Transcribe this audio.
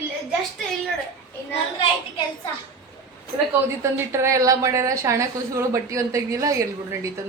Just ಇಲ್ಲಿ ನೋಡು, ಇನ್ನೊಂದು ಐತಿ ಕೆಲಸ. ಎಲ್ಲ ಕೌದಿ ತಂದಿಟ್ಟಾರ, ಎಲ್ಲ ಮಾಡ್ಯಾರ. ಶಾಣೆ ಕೂಸುಗಳು ಬಟ್ಟಿ ಅಂತ ತೆಗ್ದಿಲ್ಲ. ಎಲ್ಲಿ ಬಿಡು, ನಡೀತದ.